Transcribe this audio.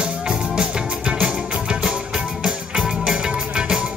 (no speech)